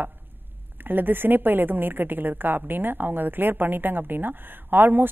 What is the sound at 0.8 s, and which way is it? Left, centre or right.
A woman's voice, right.